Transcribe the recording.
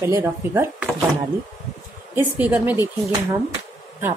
पहले rough figure बना ली। इस फिगर में देखेंगे हम।